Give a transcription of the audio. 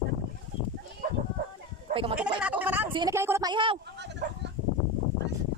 Pay ka matupa. Si inak yan, ikunat maihaw.